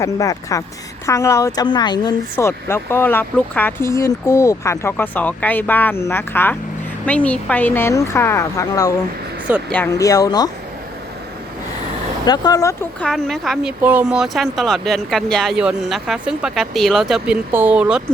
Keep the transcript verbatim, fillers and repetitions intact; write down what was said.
พัน บาทค่ะ ทางเราจำหน่ายเงินสดแล้วก็รับลูกค้าที่ยื่นกู้ผ่านธกสใกล้บ้านนะคะ ไม่มีไฟแนนซ์ค่ะ ทางเราสดอย่างเดียวเนาะ แล้วก็รถทุกคันไหมคะ มีโปรโมชั่นตลอดเดือนกันยายนนะคะ ซึ่งปกติเราจะเป็นโปรลด